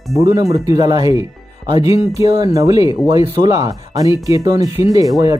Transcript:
बुडून मृत्यू झाला आहे. अजिंक्य नवले वय 16 आणि केतन शिंदे वय.